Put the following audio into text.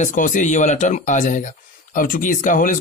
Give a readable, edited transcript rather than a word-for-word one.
Cos A ये वाला term आ जाएगा। अब चूंकि इसका होल।